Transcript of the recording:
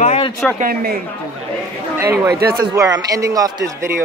I had a truck I made. Anyway, this is where I'm ending off this video.